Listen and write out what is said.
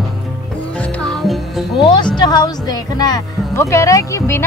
Ghost house देखना है। वो कह रहा है कि बिना।